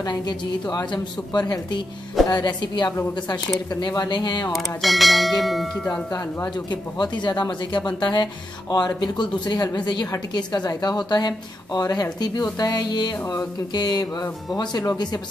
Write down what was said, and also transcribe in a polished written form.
बनाएंगे जी। तो आज हम super healthy recipe आप लोगों के साथ शेयर करने वाले हैं और आज हम बनाएंगे मूंग की दाल का हलवा, जो कि बहुत ही ज़्यादा मज़े का बनता है और बिल्कुल दूसरे हलवे से ये हट के इसका जायका होता है और हेल्थी भी होता है ये, क्योंकि बहुत से लोग इसे।